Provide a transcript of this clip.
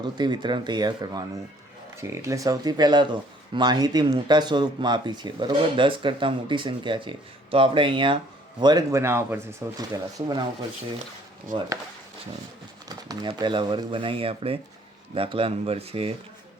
આવૃત્તિ વિતરણ તૈયાર કરવાનું છે. એટલે સૌથી પહેલાં તો માહિતી મોટા સ્વરૂપમાં આપી છે, બરાબર? 10 કરતાં મોટી સંખ્યા છે, તો આપણે અહીંયા વર્ગ બનાવવા પડશે. સૌથી પહેલાં શું બનાવવું પડશે? વર્ગ. અહીંયા પહેલાં વર્ગ બનાવીએ આપણે. દાખલા નંબર છે.